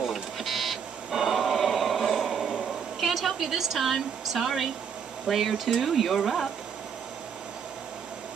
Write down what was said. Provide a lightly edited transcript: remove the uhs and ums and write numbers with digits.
Can't help you this time. Sorry. Player two, you're up.